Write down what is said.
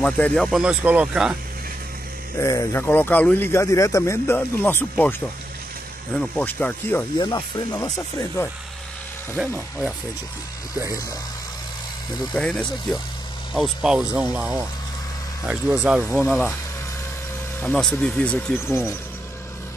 Material para nós colocar, já colocar a luz e ligar diretamente do nosso posto, ó. Tá vendo? O posto tá aqui, ó, e é na frente, na nossa frente, ó. Tá vendo? Olha a frente aqui, do terreno, ó. Dentro do terreno é esse aqui, ó. Olha os pauzão lá, ó. As duas arvonas lá. A nossa divisa aqui com